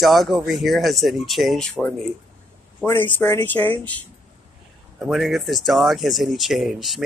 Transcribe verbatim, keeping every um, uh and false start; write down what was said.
Dog over here has any change for me. Morning, spare any change? I'm wondering if this dog has any change.